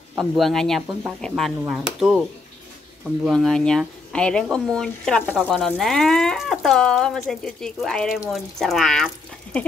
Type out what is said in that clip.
Pembuangannya pun pakai manual tuh. Pembuangannya airnya kok muncrat teko kono. Nah, toh mesin cuciku airnya muncrat.